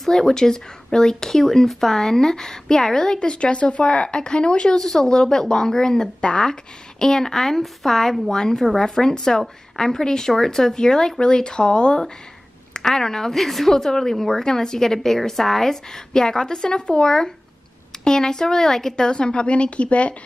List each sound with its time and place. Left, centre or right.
0.0 s speech: centre
4.7 s a woman's voice: centre; by 12.0 s left
12.7 s a woman's voice: centre; by 20.2 s left